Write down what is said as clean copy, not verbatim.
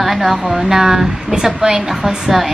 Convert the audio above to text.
Ano ako, na disappoint ako sa